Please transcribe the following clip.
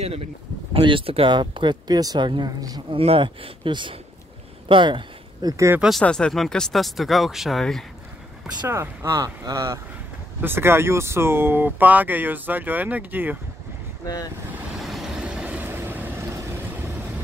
Jūs tā kā pret piesārņojumu. Nē, jūs... Pastāstiet man, kas tas tur augšā ir? Augšā? Tas tā kā jūsu pārējo uz zaļo enerģiju? Nē.